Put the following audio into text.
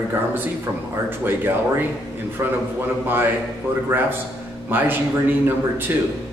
Garmezy from Archway Gallery in front of one of my photographs, My Giverny number 2.